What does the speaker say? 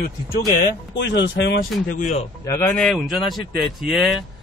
뒤쪽에 꽂으셔서 사용하시면 되고요. 야간에 운전하실 때 뒤에